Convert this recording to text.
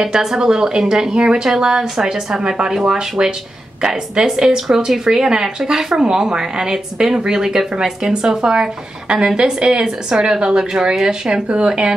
It does have a little indent here, which I love, so I just have my body wash, which, guys, this is cruelty-free, and I actually got it from Walmart, and it's been really good for my skin so far. And then this is sort of a luxurious shampoo and